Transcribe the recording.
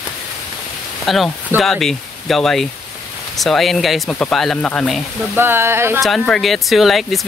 Ano, Gabi, Gaway. So ayan guys, magpapaalam na kami. Bye-bye. Don't forget to like this.